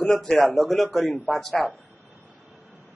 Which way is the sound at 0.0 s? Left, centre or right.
Centre.